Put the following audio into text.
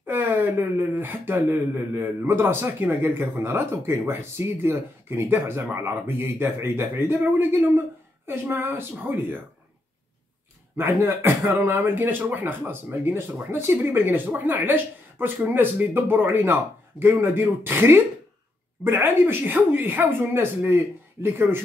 حتى المدرسة كما قال لك هذوك النهارات، وكاين واحد السيد اللي كان يدافع زعما على العربية، يدافع يدافع يدافع، ولا قال لهم يا جماعة اسمحوا لي، ما عندنا، رانا ما لقيناش رواحنا، خلاص ما لقيناش رواحنا. c'est vrai ما لقيناش رواحنا. علاش؟ parce que الناس اللي دبروا علينا قالوا لنا ديروا التخريب بالعاني باش يحاوزوا الناس اللي كانوا.